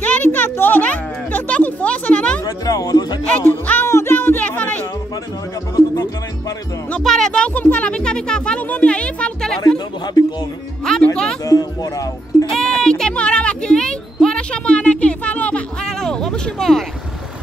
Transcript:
Ele cantou, né? Cantou com força, né não? Hoje vai tirar onda, hoje vai tirar onda. Aonde é? Fala aí. No paredão, daqui a pouco eu tô tocando aí no paredão. No paredão, como fala? Vem cá, vem cá, fala o nome aí, fala o telefone. Paredão do Rabicó, viu? Rabicó? Paredão, moral. Ei, tem moral aqui, hein? Bora chamando aqui. Falou, falou, vamos embora.